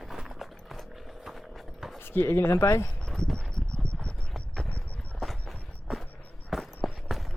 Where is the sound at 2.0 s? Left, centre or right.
Left.